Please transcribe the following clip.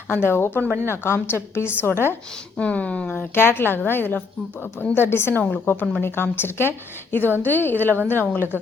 அந்த ஓப்பன் பண்ணி நான் காமிச்ச பீஸோட கேட்லாக் தான் இதில் இந்த டிசைன் உங்களுக்கு ஓப்பன் பண்ணி காமிச்சிருக்கேன். இது வந்து இதில் வந்து நான் உங்களுக்கு.